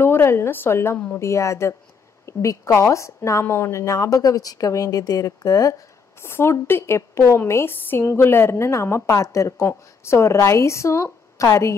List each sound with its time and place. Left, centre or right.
0.0 s a woman's voice: left
0.9 s speech: centre
1.2 s a woman's voice: left
6.2 s a woman's voice: left